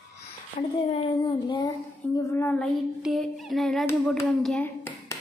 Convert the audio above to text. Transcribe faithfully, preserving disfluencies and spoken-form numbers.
அடுத்து வேறு எதுவும் இல்லை. இங்கே ஃபுல்லாக லைட்டு நான் எல்லாத்தையும் போட்டு காமிக்கேன்.